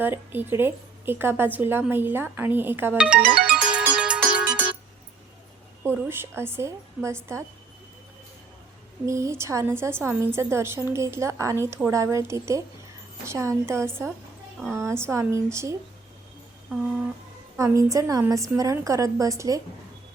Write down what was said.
तर इकडे एका बाजूला महिला आणि एका बाजूला पुरुष असे बसतात. मीही छान असं स्वामींचं दर्शन घेतलं आणि थोडा वेळ तिथे शांत असं स्वामींचं नामस्मरण करत बसले.